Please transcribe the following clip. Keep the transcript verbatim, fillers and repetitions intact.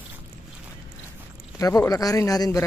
Tara po, lakarin natin.